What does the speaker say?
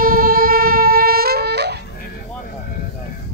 (no speech)